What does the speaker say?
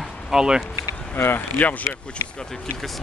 Але я вже хочу сказати кілька слів.